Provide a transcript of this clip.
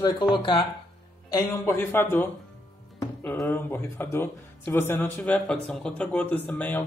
Vai colocar em um borrifador. Um borrifador. Se você não tiver, pode ser um conta-gotas também.